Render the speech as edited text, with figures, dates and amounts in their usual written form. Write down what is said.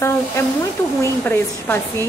É muito ruim para esses pacientes.